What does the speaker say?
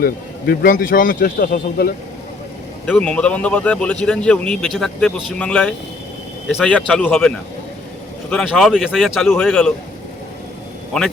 বিভ্রান্তি ছড়ানোর চেষ্টা শাসক দলের। দেখুন, মমতা বন্দ্যোপাধ্যায় বলেছিলেন যে উনি বেঁচে থাকতে পশ্চিমবাংলায় এসআইআর চালু হবে না, সুতরাং স্বাভাবিক এসআইআর চালু হয়ে গেল। অনেক।